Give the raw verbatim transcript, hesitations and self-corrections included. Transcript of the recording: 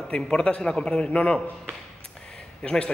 ¿Te importa si la comparto? No, no. Es una historia.